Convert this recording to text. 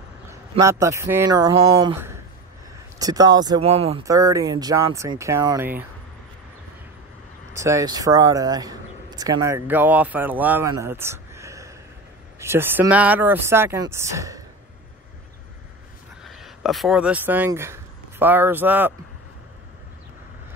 I'm at the funeral home, 2001 130 in Johnson County. Today's Friday. It's gonna go off at 11. It's just a matter of seconds before this thing fires up.